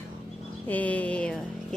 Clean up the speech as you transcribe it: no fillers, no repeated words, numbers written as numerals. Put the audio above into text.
Iki.